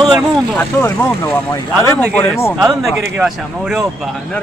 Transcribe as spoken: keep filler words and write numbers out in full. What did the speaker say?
Todo el mundo. A todo el mundo vamos a ir. ¿A dónde querés? Mundo, ¿A dónde querés que vayamos? Europa.